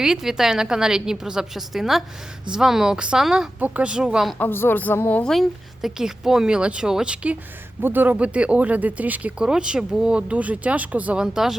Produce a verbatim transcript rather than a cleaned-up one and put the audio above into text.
Привіт, вітаю на каналі Дніпрозапчастина. З вами Оксана. Покажу вам обзор замовлень, таких по мілочовочки. Буду робити огляди трішки коротше, бо дуже тяжко завантажувати.